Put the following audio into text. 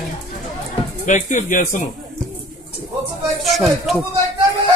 Bekliyor gelsin o. Şu an top.